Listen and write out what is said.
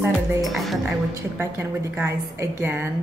Saturday, I thought I would check back in with you guys again.